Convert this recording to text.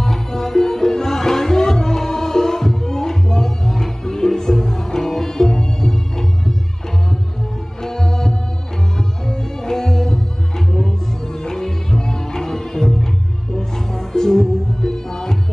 Mayura uga dadi sarana. Terus maju.